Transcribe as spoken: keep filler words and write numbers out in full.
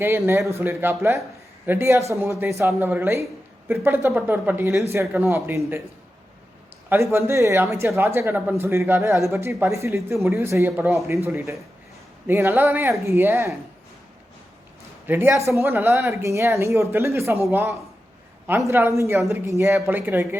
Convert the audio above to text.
K N Nehru சொல்லியிருக்காப்புல, Reddiar சமூகத்தை சார்ந்தவர்களை பிற்படுத்தப்பட்டோர் பட்டியலில் சேர்க்கணும் அப்படின்ட்டு. அதுக்கு வந்து அமைச்சர் ராஜகண்ணப்பன் சொல்லியிருக்காரு, அது பற்றி பரிசீலித்து முடிவு செய்யப்படும் அப்படின்னு சொல்லிட்டு. நீங்கள் நல்லா தானே இருக்கீங்க, ரெட்டியார் சமூகம் நல்லா தானே இருக்கீங்க, நீங்கள் ஒரு தெலுங்கு சமூகம், ஆந்திராலேருந்து இங்கே வந்திருக்கீங்க பிழைக்கிறதுக்கு.